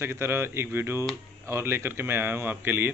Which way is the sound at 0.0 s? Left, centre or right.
Right.